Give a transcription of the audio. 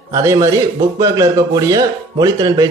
அதே மாதிரி புக் பேக்கில் இருக்கக்கூடிய மொழித்திறன் பயிற்சி.